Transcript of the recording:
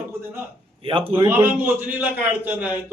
ना. तुम्हाला यापूर्वी पण मोजणीला काय अडचण आहे?